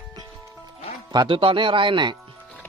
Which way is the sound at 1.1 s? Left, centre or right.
Right.